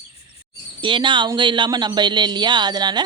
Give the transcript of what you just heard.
ஏன்னா அவங்க இல்லாமல் நம்ம இல்லை இல்லையா? அதனால்.